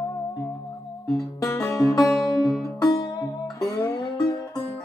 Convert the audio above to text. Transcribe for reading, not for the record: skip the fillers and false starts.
(no speech)